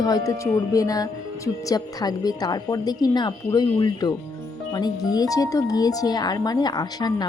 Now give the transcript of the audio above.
হয়তো চড়বে না, চুপচাপ থাকবে। তারপর দেখি না, পুরোই উল্টো, মানে গিয়েছে তো গিয়েছে, আর মানে আসার নাম।